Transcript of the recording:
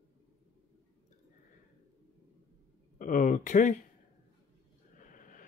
Okay.